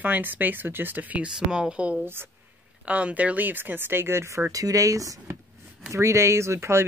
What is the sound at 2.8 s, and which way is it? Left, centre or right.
Speech, centre.